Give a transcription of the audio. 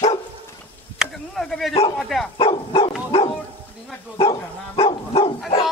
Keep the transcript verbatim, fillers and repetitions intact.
我个边就抓的。我另外做的。